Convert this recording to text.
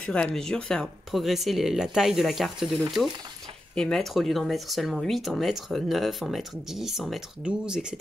Fur et à mesure, faire progresser la taille de la carte de loto et mettre, au lieu d'en mettre seulement 8, en mettre 9, en mettre 10, en mettre 12, etc.